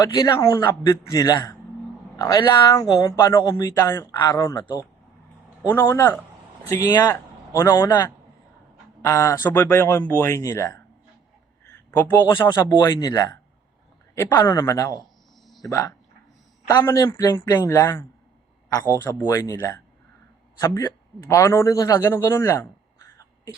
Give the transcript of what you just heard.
Ba't kailangan kong na-update nila? Ang kailangan ko kung paano kumita ngayong araw na to. Una-una, sige nga, una-una, subaybayan ko yung buhay nila. Popokus ako sa buhay nila. Eh, paano naman ako? Diba? Tama na yung pleng-pleng lang ako sa buhay nila. Sabi, panoorin ko sila, ganun-ganun lang.